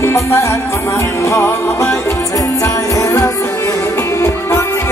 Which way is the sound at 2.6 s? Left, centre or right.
Left.